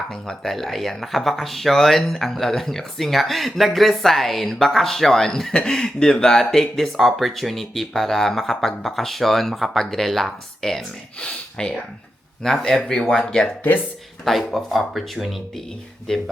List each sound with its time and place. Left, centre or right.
0.1 s speech: centre
11.2 s speech: centre
14.3 s speech: centre
16.1 s speech: centre